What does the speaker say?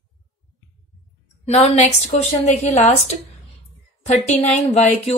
Now next question देखिए last, 39y³